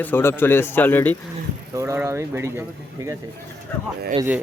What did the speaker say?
সৌরভ চলে এসেছে অলরেডি। সৌরভ আর আমি বেরিয়ে যাই, ঠিক আছে। এই যে।